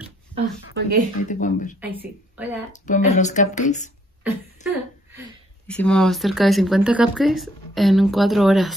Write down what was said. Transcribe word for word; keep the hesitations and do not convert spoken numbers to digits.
Ah, ok. Ahí te pueden ver. Ahí sí. Hola. Pueden ver los cupcakes. Hicimos cerca de cincuenta cupcakes en cuatro horas.